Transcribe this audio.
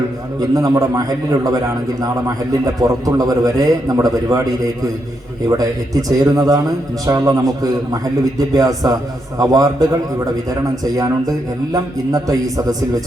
ഇന്ന് നമ്മുടെ മഹല്ലിലുള്ളവരാണെങ്കിൽ നാളെ മഹല്ലിന്റെ പുറത്തുള്ളവർ വരെ നമ്മുടെ പരിപാടിയിലേക്ക് ഇവിടെ എത്തിച്ചേരുന്നതാണ്. ഇൻഷാ അല്ലാഹ് നമുക്ക് മഹല്ല് വിദ്യാഭ്യാസ അവാർഡുകൾ ഇവിടെ വിതരണം ചെയ്യാനുണ്ട്. എല്ലാം ഇന്നത്തെ ഈ സദസ്സിൽ വെച്ച്.